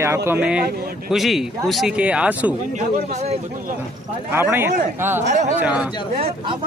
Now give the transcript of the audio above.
आंखों में खुशी, खुशी के आंसू। आपणे ही है? हाँ। अच्छा।